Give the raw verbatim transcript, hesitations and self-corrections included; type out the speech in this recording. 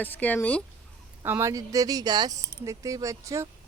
আজকে আমি আমাদেরই গাছ দেখতেই পাচ্ছ।